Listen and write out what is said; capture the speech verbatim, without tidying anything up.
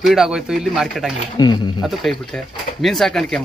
Speed ಆಗೋಯ್ತು, ಇಲ್ಲಿ market ಆಗಿಲ್ಲ, ಅದು ಕೈ ಬಿಟ್ಟೆ. ಮೀನು ಸಾಕಾಣಿಕೆ.